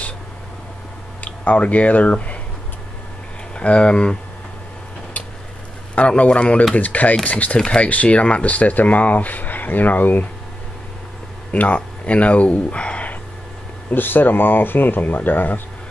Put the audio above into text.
All together. I don't know what I'm gonna do with these cakes, these two cakes shit. I might just set them off, you know, not, you know, just set them off. You know what I'm talking about, guys.